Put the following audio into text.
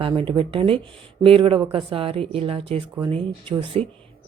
Comment పెట్టండి. మీరు కూడా ఒకసారి ఇలా చేసుకొని చూసి.